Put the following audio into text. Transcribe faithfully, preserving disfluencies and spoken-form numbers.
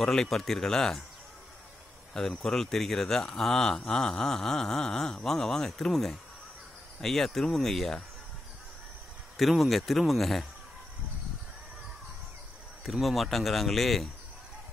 குரலை பார்த்தீர்களா? அதன் குரல் தெரிகிறதா? ஆ ஆ ஆ ஆ ஆ ஆ வாங்க வாங்க, திரும்புங்க ஐயா, திரும்புங்க ஐயா, திரும்புங்க திரும்புங்க. திரும்ப மாட்டாங்கிறாங்களே.